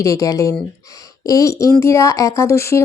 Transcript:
ফিরে গেলেন। এই ইন্দিরা একাদশীর।